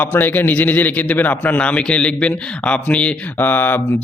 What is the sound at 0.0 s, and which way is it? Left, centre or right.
A man's voice, left.